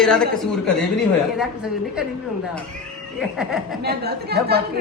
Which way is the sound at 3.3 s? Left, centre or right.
Centre.